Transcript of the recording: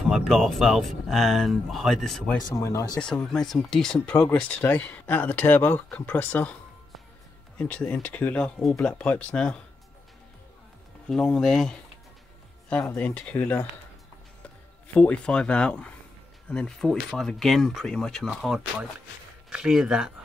My blow off valve and hide this away somewhere nice. So we've made some decent progress today. Out of the turbo compressor into the intercooler, all black pipes now. Along there, out of the intercooler, 45 out, and then 45 again pretty much on a hard pipe. Clear that.